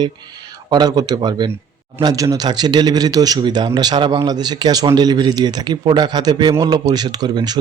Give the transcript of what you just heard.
Order করতে পারবেন। আপনার জন্য থাকছে ডেলিভারিতেও সুবিধা। আমরা সারা বাংলাদেশে cash on delivery দিয়ে থাকি। প্রোডাক্ট হাতে পেয়ে মূল্য পরিশোধ করবেন।